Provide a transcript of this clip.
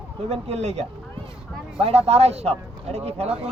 কইবেন কে লেগা? বা এটা দাঁড়াই সব, এটা কি ফেনা?